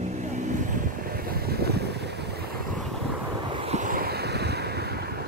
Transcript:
(no speech)